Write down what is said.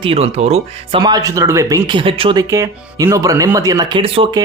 ಇರುವಂಥವ್ರು ಸಮಾಜದ ನಡುವೆ ಬೆಂಕಿ ಹಚ್ಚೋದಕ್ಕೆ, ಇನ್ನೊಬ್ಬರ ನೆಮ್ಮದಿಯನ್ನ ಕೆಡಿಸೋಕೆ.